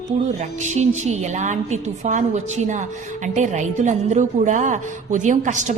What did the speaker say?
ఎప్పుడు రక్షించి ఎలాంటి తుఫాను వచ్చినా అంటే రైతులందరూ కూడా ఉదయం.